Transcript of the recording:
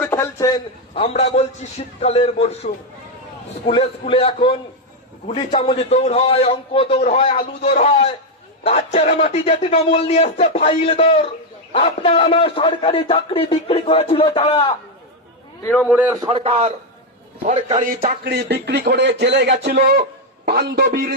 খেলছেন, আমরা বলছি শীতকালের মরশুম। স্কুলে স্কুলে এখন গুলি চামচ দৌড় হয়, অঙ্ক দৌড় হয়, আলু দৌড় হয়। রাজ্যের মাটিতে তৃণমূল নিয়ে এসছে ফাইল দৌড়। আপনার আমার সরকারি চাকরি বিক্রি করেছিল তারা। তৃণমূলের সরকার সরকারি চাকরি বিক্রি করে জেলে গেছিল বান্ধবীর।